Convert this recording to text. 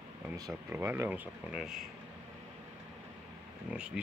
Vamos a probarle, vamos a poner unos.